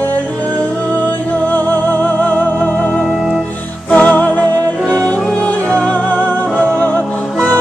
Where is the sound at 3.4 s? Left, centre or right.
Left.